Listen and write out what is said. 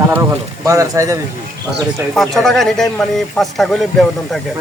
কালারও ভালো, বাজার চাহিদা বেশি। বাজারে চাহিদা। 500 টাকা এনি টাইম, মানে 5 টাকা হলে ব্যবধান থাকে।